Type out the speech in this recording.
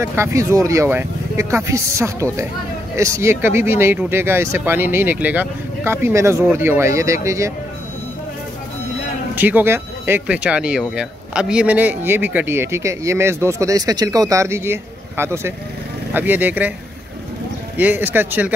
काफ़ी ज़ोर दिया हुआ है, ये काफ़ी सख्त होता है, ये कभी भी नहीं टूटेगा, इससे पानी नहीं निकलेगा। काफ़ी मैंने ज़ोर दिया हुआ है, ये देख लीजिए, ठीक हो गया, एक पहचान ये हो गया। अब ये मैंने ये भी कटी है, ठीक है, ये मैं इस दोस्त को दे, इसका छिलका उतार दीजिए हाथों से। अब ये देख रहे हैं, ये इसका छिलका।